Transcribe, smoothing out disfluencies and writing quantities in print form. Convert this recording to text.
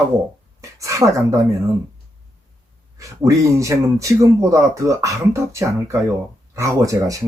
하고 살아간다면 우리 인생은 지금보다 더 아름답지 않을까요? 라고 제가 생각합니다.